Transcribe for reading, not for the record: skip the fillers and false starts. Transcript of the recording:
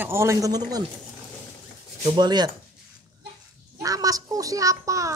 Oleng teman-teman. Coba lihat. Namaku siapa?